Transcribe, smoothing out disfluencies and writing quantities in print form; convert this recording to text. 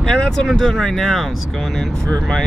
And that's what I'm doing right now, is going in for my